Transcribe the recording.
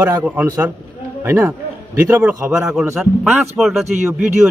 आएको अनुसार हैन, भित्रबाट खबर आएको अनुसार 5 पल्ट चाहिँ यो भिडियो।